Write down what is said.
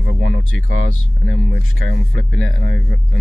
One or two cars, and then we'll just carry on flipping it and over.